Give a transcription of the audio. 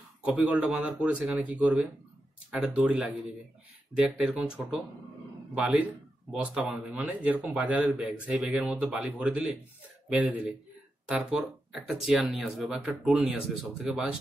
Copy কলটা বাঁধার পরে সেখানে কি করবে, একটা দড়ি লাগিয়ে দেবে, দিয়ে একটা এরকম ছোট বালির বস্তা বাঁধবে, মানে যেরকম বাজারের ব্যাগ, সেই ব্যাগের মধ্যে বালি ভরে দিলে, বেঁধে দিলে। তারপর একটা চেয়ার নিয়ে আসবে বা একটা টুল নিয়ে আসবে সব থেকে।